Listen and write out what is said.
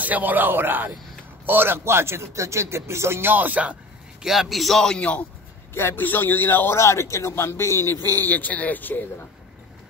Possiamo lavorare. Ora qua c'è tutta gente bisognosa che ha bisogno di lavorare perché hanno bambini, figli, eccetera, eccetera.